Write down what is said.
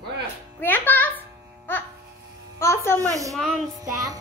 Grandpa's, also my mom's dad.